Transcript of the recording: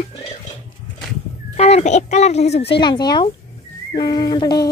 कालारखौ एक कालार होजोबसै लानजायाव। मा बले।